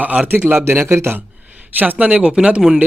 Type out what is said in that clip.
आर्थिक लाभ देण्याकरिता शासनाने गोपीनाथ मुंडे.